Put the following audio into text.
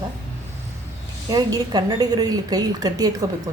ಹಾಗಾಗಿ ಕನ್ನಡಿಗರು ಇಲ್ಲಿ ಕೈಲಿ ಕತ್ತಿ ಎತ್ಕೋಬೇಕು.